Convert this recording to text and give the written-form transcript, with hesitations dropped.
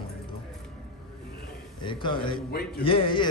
It come, yeah.